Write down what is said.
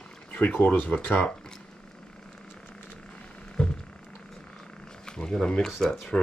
3/4 of a cup. We're going to mix that through.